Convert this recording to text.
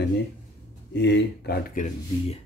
मैंने ये काट के रख दी है।